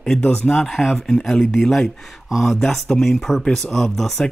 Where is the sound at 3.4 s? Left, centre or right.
Centre.